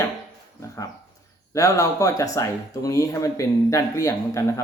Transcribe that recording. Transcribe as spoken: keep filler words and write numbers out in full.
นะครับ แล้วเราก็จะใส่ตรงนี้ให้มันเป็นด้านเกลี้ยงเหมือนกันนะครับ